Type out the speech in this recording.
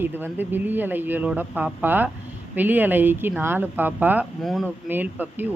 இது வந்து விழியலைகளோட பாப்பா. விழியலைக்கு 4 பாப்பா, 3 மேல் பப்பி,